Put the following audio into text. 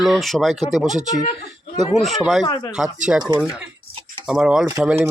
সবাই খেতে বসেছি। দেখুন সবাই খাচ্ছে এখন, আমার অল ফ্যামিলি।